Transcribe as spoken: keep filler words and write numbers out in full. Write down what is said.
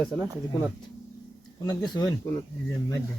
আছে না, এই যে কোনাত। কোনাত গেছুন? কোনাত। এই যে মধ্যে।